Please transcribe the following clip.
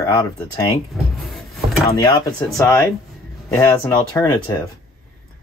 Out of the tank. On the opposite side, it has an alternative.